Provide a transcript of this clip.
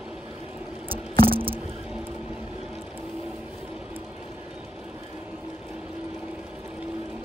(no speech)